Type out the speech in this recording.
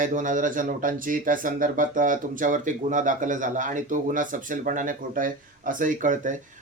2000च्या नोटांची, त्या संदर्भात तुमच्यावरती गुन्हा दाखल झाला आणि तो गुन्हा सपशेलपणाने खोटा आहे असंही कळतंय.